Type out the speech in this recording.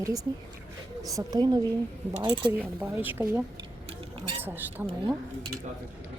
Різні сатинові, байкові, от баєчка є. А це штани.